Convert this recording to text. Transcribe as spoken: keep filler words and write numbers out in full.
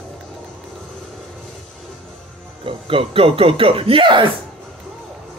Go, go, go, go, go. Yes!